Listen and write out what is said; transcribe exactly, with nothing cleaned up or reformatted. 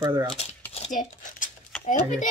Farther out. I opened